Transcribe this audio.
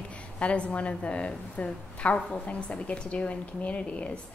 That is one of the powerful things that we get to do in community is